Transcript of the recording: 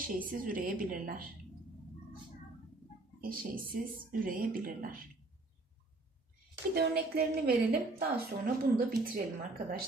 Eşeysiz üreyebilirler. Eşeysiz üreyebilirler. Bir de örneklerini verelim. Daha sonra bunu da bitirelim arkadaşlar.